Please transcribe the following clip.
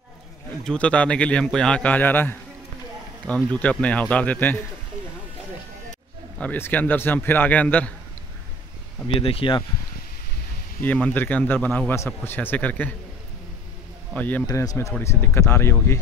जूते उतारने के लिए हमको यहाँ कहा जा रहा है, तो हम जूते अपने यहाँ उतार देते हैं। अब इसके अंदर से हम फिर आ गए अंदर। अब ये देखिए आप, ये मंदिर के अंदर बना हुआ सब कुछ ऐसे करके, और ये एंट्रेंस में थोड़ी सी दिक्कत आ रही होगी।